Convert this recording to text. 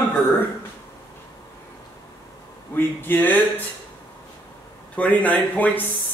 Number, we get 29.6.